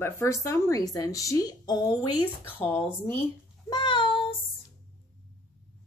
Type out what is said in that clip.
But for some reason, she always calls me Mouse.